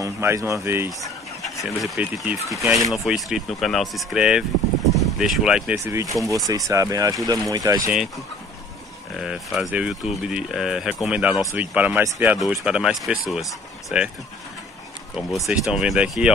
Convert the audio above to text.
Mais uma vez, sendo repetitivo, que quem ainda não for inscrito no canal se inscreve, deixa o like nesse vídeo, como vocês sabem, ajuda muito a gente fazer o YouTube recomendar nosso vídeo para mais criadores, para mais pessoas, certo? Como vocês estão vendo aqui, ó.